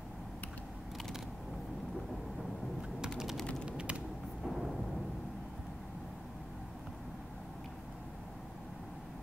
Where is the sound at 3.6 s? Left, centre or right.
Right.